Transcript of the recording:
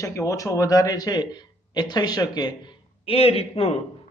શકે, ઓછો વધારે છે એ થઈ શકે, એ રીતનું.